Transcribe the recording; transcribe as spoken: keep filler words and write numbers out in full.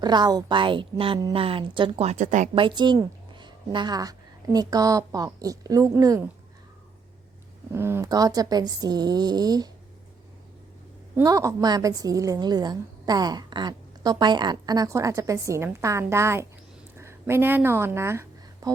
เราไปนานๆ จนกว่าจะแตกใบจริง นะคะนี่ก็ปอกอีกลูกหนึ่ง ก็จะเป็นสี งอกออกมาเป็นสีเหลืองๆแต่อาจต่อไปอาจอนาคตอาจจะเป็นสีน้ำตาลได้ ไม่แน่นอนนะ